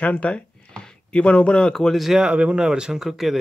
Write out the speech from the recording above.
Shantae. Y bueno, como les decía, había una versión creo que de